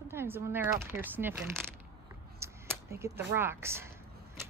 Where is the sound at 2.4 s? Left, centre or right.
Centre.